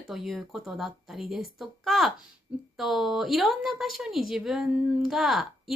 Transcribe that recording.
ということだったりですとか、いろんな場所に自分がい